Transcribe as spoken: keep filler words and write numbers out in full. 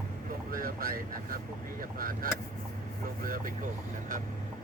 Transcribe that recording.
ลงเรือไปนะครับพรุ่งนี้จะพาท่าน ลงเรือไปชมนะครับ